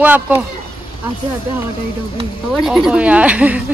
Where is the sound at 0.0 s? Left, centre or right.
Centre.